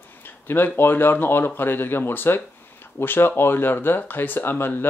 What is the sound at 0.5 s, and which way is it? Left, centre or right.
Speech, left.